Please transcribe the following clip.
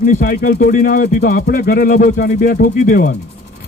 Cycle તોડીને આવે તો આપણે ઘરે લબોચાની બે ઠોકી દેવાની.